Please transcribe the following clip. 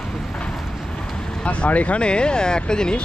আর এখানে একটা জিনিস।